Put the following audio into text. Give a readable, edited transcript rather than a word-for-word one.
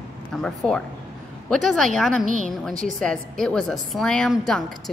Number 4. What does Ayana mean when she says it was a slam dunk to